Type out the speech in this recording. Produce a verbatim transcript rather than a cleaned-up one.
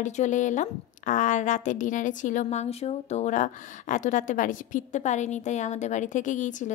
বাড়ি চলে এলাম। আর রাতের ডিনারে ছিল মাংস, তো ওরা এত রাতে বাড়ি ফিরতে পারেনি, তাই আমাদের বাড়ি থেকে গিয়েছিল।